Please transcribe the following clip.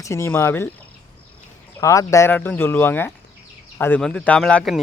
சினிமாவில் ஆர்ட் டைரக்டர்னு சொல்லுவாங்க. அது வந்து தமிழாக்கம்.